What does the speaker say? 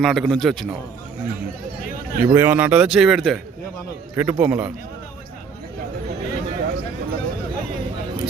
కర్ణాటక నుంచి వచ్చినావు. ఇప్పుడు ఏమన్నా అంటుందా చేయి పెడితే? పెట్టుపోమలా.